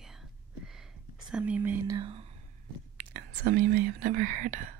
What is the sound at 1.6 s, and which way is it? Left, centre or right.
Speech, right.